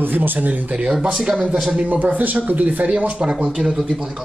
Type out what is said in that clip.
Introducimos en el interior. Básicamente es el mismo proceso que utilizaríamos para cualquier otro tipo de